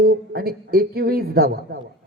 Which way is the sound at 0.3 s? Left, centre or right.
Right.